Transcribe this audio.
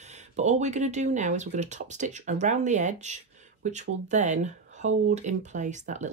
But all we're going to do now is we're going to top stitch around the edge, which will then hold in place that little